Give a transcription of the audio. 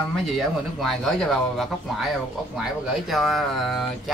Mấy gì ở ngoài nước ngoài gửi cho bà cốc ngoại, bà cốc ngoại bà gửi cho.